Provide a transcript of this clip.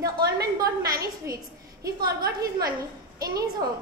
The old man bought many sweets. He forgot his money in his home.